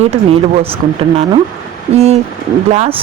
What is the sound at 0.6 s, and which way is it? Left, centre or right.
A man's voice, right.